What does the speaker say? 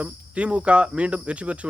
திமுக மீண்டும் வெற்றி பெற்று.